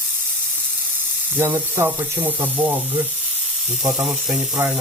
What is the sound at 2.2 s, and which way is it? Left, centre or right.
Speech, right.